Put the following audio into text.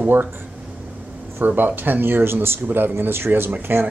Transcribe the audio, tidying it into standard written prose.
Work for about 10 years in the scuba diving industry as a mechanic.